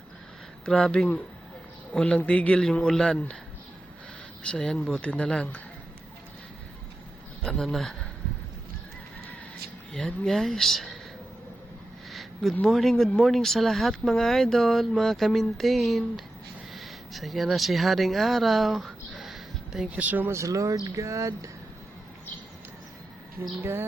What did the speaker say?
Grabing walang tigil yung ulan. So ayan, buti na lang. Ano na. Yan guys. Good morning, good morning sa lahat mga idol, mga kamintin. So yan na si Haring Araw. Thank you so much, Lord God. Yan guys.